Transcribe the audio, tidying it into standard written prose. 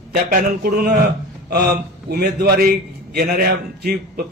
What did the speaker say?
त्या पॅनलकडून उमेदवारी घेणाऱ्याची.